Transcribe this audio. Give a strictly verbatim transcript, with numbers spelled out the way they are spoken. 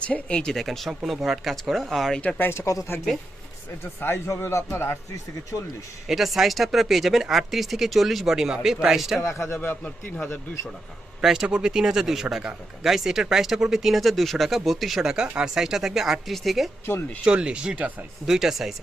এই যে দেখেন সম্পূর্ণ ভরাট কাজ করা। আর এটার প্রাইসটা কত থাকবে? এটা সাইজ হবে হলো আপনার আটত্রিশ থেকে চল্লিশ। এটা সাইজটা আপনারা পেয়ে যাবেন আটত্রিশ থেকে চল্লিশ বডি মাপে। প্রাইসটা রাখা যাবে আপনার তিন হাজার দুইশো টাকা। প্রাইসটা পড়বে তিন হাজার দুইশো টাকা। গাইস, এটার প্রাইসটা পড়বে তিন হাজার দুইশো টাকা, বত্রিশশো টাকা। আর সাইজটা থাকবে আটত্রিশ থেকে চল্লিশ, চল্লিশ, দুইটা সাইজ, দুইটা সাইজ।